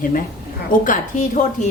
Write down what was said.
เห็นไหมโอกาสที่โทษที